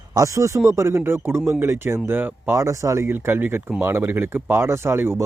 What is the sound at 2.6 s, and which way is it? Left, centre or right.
Speech, right.